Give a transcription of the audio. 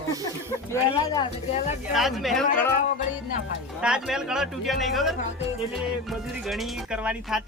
પેલા જ આવશે, પેલા જ. તાજમહેલ ઘણો ઓગળી જ ના ખાય. તાજમહેલ ઘણો તૂટ્યો નહીં, ખબર? એટલે મજૂરી ઘણી કરવાની થાતી.